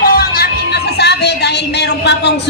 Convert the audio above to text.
Po ang aking masasabi dahil meron pa pong